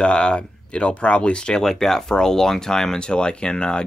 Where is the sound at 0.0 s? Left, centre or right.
Left.